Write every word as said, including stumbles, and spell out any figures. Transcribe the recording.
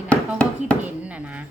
นะเขาก็คิดเห็นน่ะนะ